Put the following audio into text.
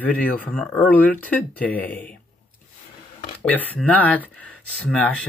Video from earlier today. If not, smash